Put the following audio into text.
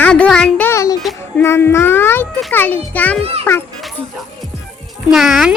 അതുകൊണ്ട് എനിക്ക് നന്നായിട്ട് കളിക്കാൻ പറ്റി. ഞാൻ.